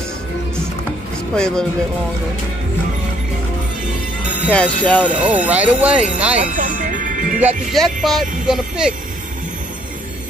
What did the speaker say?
Let's play a little bit longer. Cash out. Oh, right away. Nice. You got the jackpot. You're going to pick.